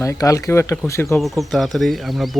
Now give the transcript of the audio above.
কালকেও একটা খুশির খবর খুব তাড়াতাড়ি আমরা।